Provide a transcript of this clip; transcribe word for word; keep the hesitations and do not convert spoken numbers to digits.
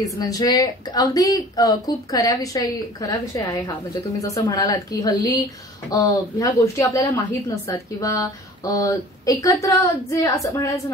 म्हणजे अगदी अ, खूप खऱ्या विषयी खरा विषय आहे हा. म्हणजे तुम्ही जसं म्हणालात की हल्ली अ, ह्या गोष्टी आपल्याला माहीत नसतात किंवा अ, एकत्र जे असं म्हणायचं.